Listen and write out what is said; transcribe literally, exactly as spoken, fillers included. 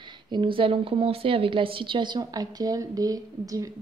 Et nous allons commencer avec la situation actuelle des